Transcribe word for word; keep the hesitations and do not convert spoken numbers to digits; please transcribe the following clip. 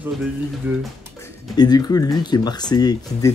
J'en ai mis que deux. Et du coup, lui qui est Marseillais, qui déteste.